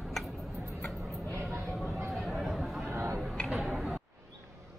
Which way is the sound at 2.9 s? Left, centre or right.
Right.